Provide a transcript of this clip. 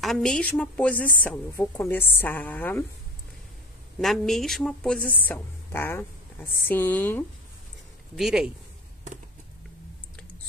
A mesma posição, eu vou começar na mesma posição, tá? Assim, virei.